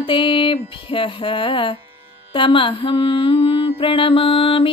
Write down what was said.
तेभ्यः तमहं प्रणमामि.